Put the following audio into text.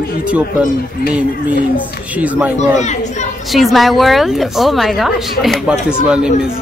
Ethiopian name, it means she's my world. She's my world? Yes. Oh my gosh. And the baptismal name is